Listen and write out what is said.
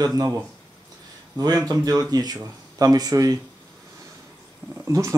Одного. Вдвоем там делать нечего. Там еще и душно.